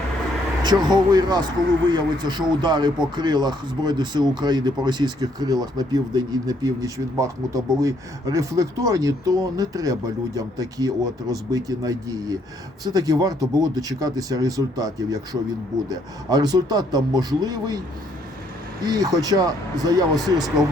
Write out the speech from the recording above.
Черговий раз, коли виявиться, що удари по крилах Збройних сил України, по російських крилах на південь і на північ від Бахмута були рефлекторні, то не треба людям такі от розбиті надії. Все-таки варто було дочекатися результатів, якщо він буде. А результат там можливий. І хоча заява Сирського.